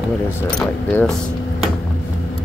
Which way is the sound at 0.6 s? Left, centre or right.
Centre.